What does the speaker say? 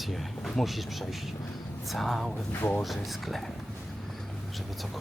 Musisz przejść cały Boży sklep, żeby cokolwiek.